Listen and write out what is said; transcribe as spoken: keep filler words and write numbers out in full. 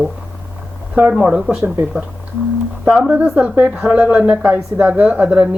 Third model question paper. ತಾಮ್ರದ sulphate ಹರಳುಗಳನ್ನು ಕಾಯಿಸಿದಾಗ ಅದರ.